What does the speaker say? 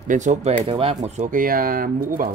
Bên shop về cho các bác một số cái mũ bảo.